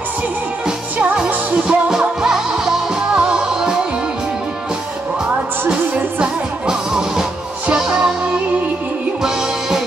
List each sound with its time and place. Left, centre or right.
1.1 s music: centre
5.7 s music: centre